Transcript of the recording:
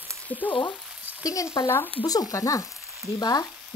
Ito oh, tingin pa lang, busog ka na. Di ba?